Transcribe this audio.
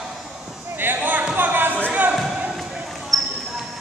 Yeah, Mark, come on, guys, let's go.